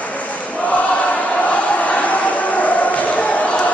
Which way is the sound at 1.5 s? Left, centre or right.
Left.